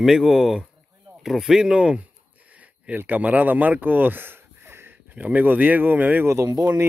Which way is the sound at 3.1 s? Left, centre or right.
Right.